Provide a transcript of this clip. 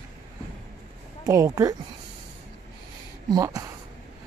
Poche, ma.